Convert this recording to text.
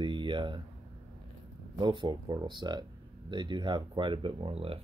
The Mofo portal set, they do have quite a bit more lift.